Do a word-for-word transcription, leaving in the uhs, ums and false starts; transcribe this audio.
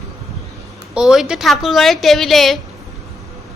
ওই তো ঠাকুর ঘরের টেবিলে।